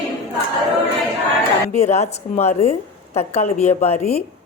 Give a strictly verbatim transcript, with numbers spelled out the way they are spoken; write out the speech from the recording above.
தம்பி ராஜ்குமார் தக்காளி வியாபாரி.